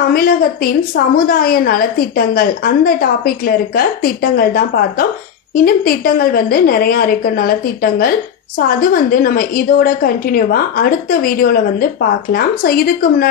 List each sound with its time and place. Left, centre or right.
0.1 s a woman's voice: left